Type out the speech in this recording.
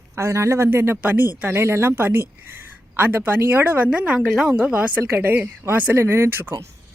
அதனால் வந்து என்ன பனி, தலையிலெல்லாம் பனி. அந்த பனியோடு வந்து நாங்கள்லாம் உங்கள் வாசலில் நின்றுட்டுருக்கோம்.